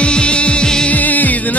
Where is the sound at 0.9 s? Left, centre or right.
Left.